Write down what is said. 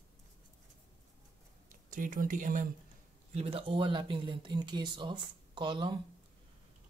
320 mm will be the overlapping length in case of column.